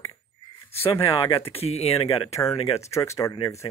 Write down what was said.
Somehow I got the key in and got it turned and got the truck started and everything.